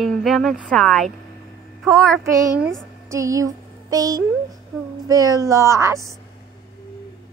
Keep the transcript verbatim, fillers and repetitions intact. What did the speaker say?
Them inside. Poor things, do you think they're lost?